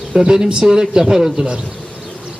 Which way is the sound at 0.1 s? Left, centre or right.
Right.